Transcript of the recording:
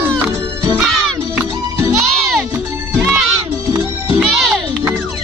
M A M A.